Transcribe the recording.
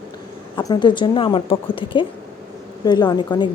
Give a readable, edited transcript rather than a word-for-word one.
আপনাদের জন্য আমার পক্ষ থেকে রইল অনেক অনেক।